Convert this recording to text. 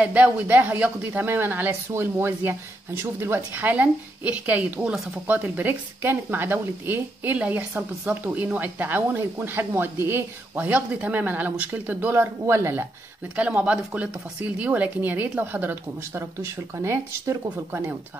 ده وده هيقضي تماما على السوق الموازية؟ هنشوف دلوقتي حالا إيه حكاية أولى صفقات البريكس، كانت مع دولة إيه، إيه اللي هيحصل بالظبط، وإيه نوع التعاون، هيكون حجمه قد إيه، وهيقضي تماما على مشكلة الدولار ولا لا. هنتكلم مع بعض في كل التفاصيل دي، ولكن يا ريت لو حضراتكم ما اشتركتوش في القناة تشتركوا في القناة وتفعلوا.